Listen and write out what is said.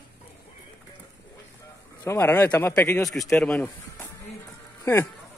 Esos marranos están más pequeños que usted, hermano.